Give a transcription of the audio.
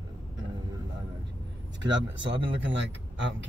Live action. Cause I've been looking like out in.